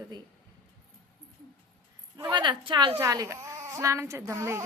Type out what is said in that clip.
ఇంకా పద, చాలు చాలు, ఇక స్నానం చేద్దాంలే ఇక.